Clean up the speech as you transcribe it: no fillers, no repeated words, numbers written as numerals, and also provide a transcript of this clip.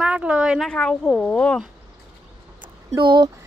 มากเลยนะคะ โอ้โห ดู